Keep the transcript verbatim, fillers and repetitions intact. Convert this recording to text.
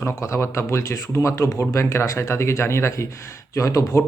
কথাবার্তা বলছে শুধুমাত্র ভোট ব্যাংকের আশায়, তাদেরকে জানিয়ে রাখি যে হয়তো ভোট।